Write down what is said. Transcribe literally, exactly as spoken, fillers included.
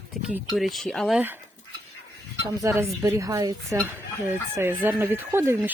Такій курячій, але там зараз зберігаються е, це зерновідходи в.